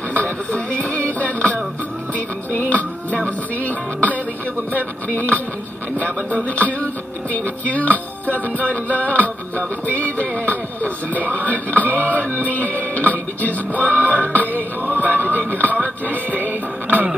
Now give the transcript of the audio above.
I never believed that love could be with me. Now I see clearly you were meant for me. And now I know the truth to be with you, 'cause I know your love will always be there. So maybe if you give me, maybe just one more day, find it in your heart to stay.